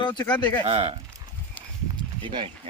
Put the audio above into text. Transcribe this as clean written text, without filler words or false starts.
कांदे काय? हा, ठीक आहे.